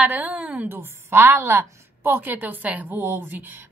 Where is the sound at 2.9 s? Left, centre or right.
Right.